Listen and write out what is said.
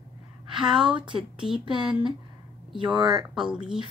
How to deepen your belief.